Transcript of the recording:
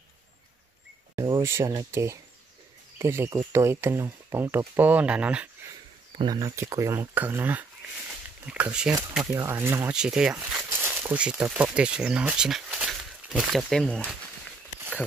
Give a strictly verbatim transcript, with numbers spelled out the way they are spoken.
Ôi sợ nó chị thì lấy của tôi tên nó bóng đồ bó là nó nè, bóng nó chỉ có một khẩu nó nè, một khẩu xe họ do nó chỉ thế ạ, cô chỉ tập bộ thì sẽ nó chỉ nè, để cho bé mùa.